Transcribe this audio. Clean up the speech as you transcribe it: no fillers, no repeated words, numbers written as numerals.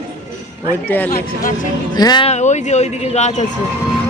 ওইটা লেখা। হ্যাঁ, ওই যে ওইদিকে গাছ আছে।